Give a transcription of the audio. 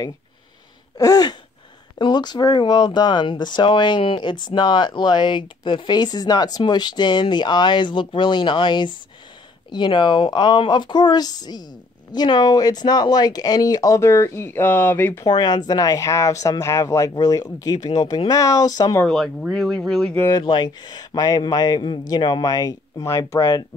It looks very well done. The sewing, it's not like the face is not smushed in. The eyes look really nice. You know, of course, you know, it's not like any other Vaporeons that I have. Some have like really gaping open mouths. Some are like really, really good. Like my, you know, my bread.